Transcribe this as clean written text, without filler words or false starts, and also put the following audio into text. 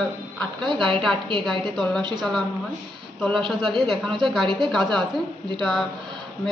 আটকায়। গাড়িটা আটকে গাড়িতে তল্লাশি চালানো হয়। তল্লাশি চালিয়ে দেখানো যায় গাড়িতে গাঁজা আছে, যেটা।